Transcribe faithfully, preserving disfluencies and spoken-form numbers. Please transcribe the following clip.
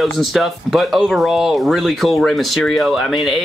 And stuff. But overall, really cool Rey Mysterio. I mean,